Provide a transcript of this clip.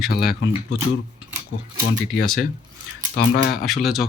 ইনশাল্লাহ এখন প্রচুর কোয়ান্টিটি আছে। তো আমরা আসলে।